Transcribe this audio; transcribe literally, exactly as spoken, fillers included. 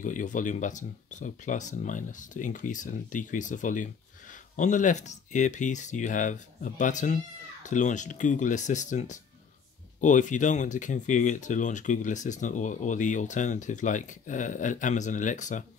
You've got your volume button, so plus and minus to increase and decrease the volume. On the left earpiece you have a button to launch Google Assistant, or if you don't want to configure it to launch Google Assistant or, or the alternative like uh, Amazon Alexa.